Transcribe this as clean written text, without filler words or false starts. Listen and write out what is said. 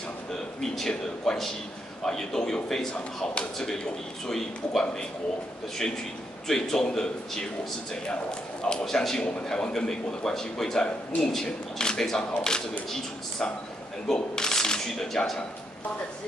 常的密切的关系啊，也都有非常好的这个友谊，所以不管美国的选举最终的结果是怎样啊，我相信我们台湾跟美国的关系会在目前已经非常好的这个基础之上，能够持续的加强。的。